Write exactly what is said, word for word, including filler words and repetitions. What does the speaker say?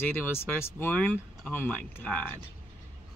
Jaden was first born, oh my God.